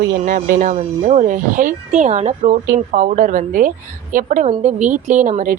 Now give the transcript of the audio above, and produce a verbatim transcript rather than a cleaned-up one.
என்ன அப்படின்னா வந்து ஒரு ஹெல்த்தியான ப்ரோட்டீன் பவுடர் வந்து எப்படி வந்து வீட்டிலேயே நம்ம ரெடி.